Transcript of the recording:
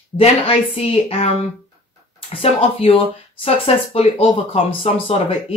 Then I see some of you successfully overcome some sort of an